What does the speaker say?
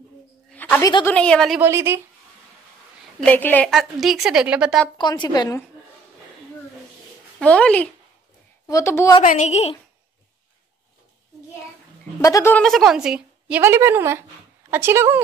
अभी तो तूने ये वाली बोली थी। देख ले, ठीक से देख ले, बता अब कौन सी पहनूं? वो वाली? वो तो बुआ पहनेगी। बता दोनों में से कौन सी? ये वाली पहनूं मैं? अच्छी लगूंगी?